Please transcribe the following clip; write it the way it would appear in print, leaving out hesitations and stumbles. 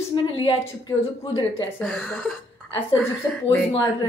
मैंने लिया है छुप के, वो जो कूद रहे थे ऐसे ऐसा ऐसा अजीब से पोज मार रहे।